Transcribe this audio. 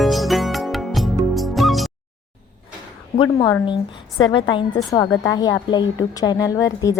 Good morning सर्व ताईंचं स्वागत आहे आपल्या यूट्यूब चॅनलवरती.